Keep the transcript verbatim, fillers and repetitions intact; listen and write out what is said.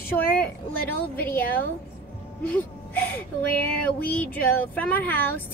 Short little video where we drove from our house.